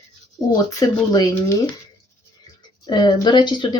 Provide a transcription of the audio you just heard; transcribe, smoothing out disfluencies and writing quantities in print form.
У цибулині. До речі, сюди